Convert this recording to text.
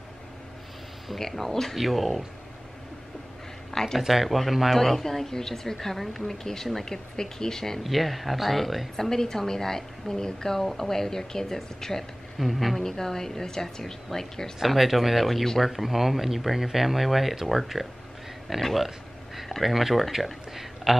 I'm getting old. You old. That's all right. Welcome to my world. Don't you feel like you're just recovering from vacation? Like it's vacation. Yeah, absolutely. But somebody told me that when you go away with your kids, it's a trip. And when you go away with just your spouse, Somebody told me that when you work from home and you bring your family away, it's a work trip. And it was. Very much a work trip.